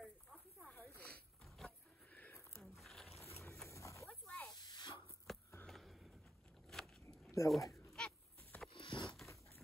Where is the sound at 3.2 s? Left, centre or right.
Left.